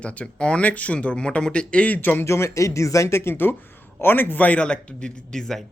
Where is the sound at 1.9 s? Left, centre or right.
Left.